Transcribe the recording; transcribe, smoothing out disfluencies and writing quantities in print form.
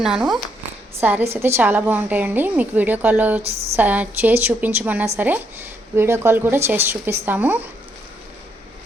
శారీస్ అయితే చాలా బాగుంటాయండి. మీకు వీడియో కాల్లో చేసి చూపించమన్నా సరే వీడియో కాల్ కూడా చేసి చూపిస్తాము.